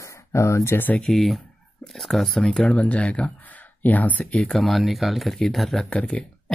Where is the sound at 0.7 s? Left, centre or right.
Left.